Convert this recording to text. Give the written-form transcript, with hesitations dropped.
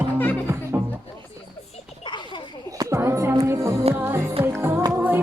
Пальцями поклацай.